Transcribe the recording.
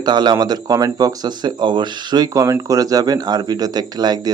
তাহলে আমাদের comment box আছে, অবশ্যই কমেন্ট করে যাবেন। আর ভিডিওতে একটি লাইক দিয়ে।